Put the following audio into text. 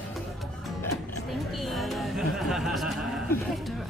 Stinky.